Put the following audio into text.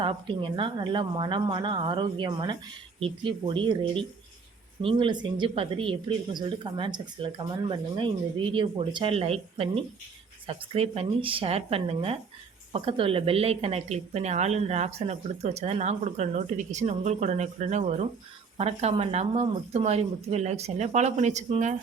சாப்பிட்டிங்கன்னா நல்லா மணமான ஆரோக்கியமான இட்லி பொடி ரெடி. நீங்களும் செஞ்சு பார்த்துட்டு எப்படி இருக்குன்னு சொல்லிட்டு கமெண்ட் செக்ஷனில் கமெண்ட் பண்ணுங்கள். இந்த வீடியோ பிடிச்சா லைக் பண்ணி, சப்ஸ்கிரைப் பண்ணி, ஷேர் பண்ணுங்கள். பக்கத்தில் உள்ள பெல் ஐக்கனை கிளிக் பண்ணி ஆளுன்ற ஆப்ஷனை கொடுத்து வச்சா தான் நான் கொடுக்குற நோட்டிஃபிகேஷன் உங்களுக்கு உடனே உடனே வரும். மறக்காமல் நம்ம முத்துமாரி முத்துவேல் லைஃப் சேனலை ஃபாலோ பண்ணி வச்சுக்கோங்க.